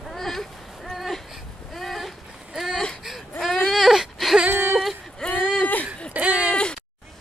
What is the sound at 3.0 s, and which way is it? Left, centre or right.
Whimper, centre.